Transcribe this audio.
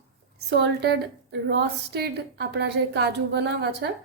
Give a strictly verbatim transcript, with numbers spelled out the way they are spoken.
Salted roasted આપણા જે કાજુ બનાવવા છે.